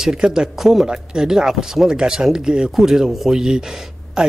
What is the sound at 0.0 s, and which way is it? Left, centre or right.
Speech, centre.